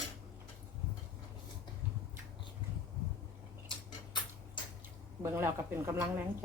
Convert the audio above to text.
เบิ่งแล้วก็เป็นกำลังแรงใจ